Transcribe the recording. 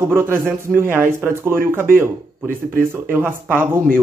Cobrou 300 mil reais pra descolorir o cabelo. Por esse preço eu raspava o meu.